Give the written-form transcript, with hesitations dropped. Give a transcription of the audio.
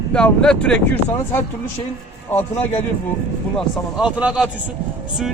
Ya ne tür ekiyorsanız her türlü şeyin altına geliyor bunlar saman. Altına katıyorsun. Suyunu.